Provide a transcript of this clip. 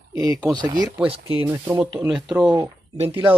conseguir pues que nuestro ventilador.